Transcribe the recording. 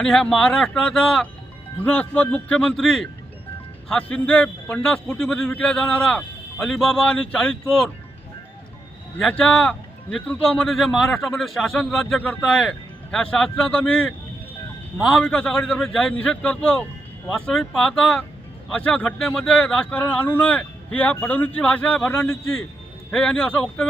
आणि ह्या महाराष्ट्राचा घृणास्पद मुख्यमंत्री हा शिंदे, 50 कोटीमध्ये विकल्या जाणारा अलिबाबा आणि 40 चोर याच्या नेतृत्वामध्ये जे महाराष्ट्रामध्ये शासन राज्य करत आहे, ह्या शासनाचा मी महाविकास आघाडीतर्फे जाहीर निषेध करतो. वास्तविक पाहता अशा घटनेमध्ये राजकारण आणू नये, ही ह्या फडणवीसची भाषा आहे, फडणवीसची. हे यांनी असं वक्तव्य.